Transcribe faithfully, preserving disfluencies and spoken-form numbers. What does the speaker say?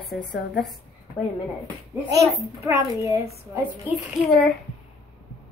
So this, wait a minute. This It's probably this one. It's, it's either.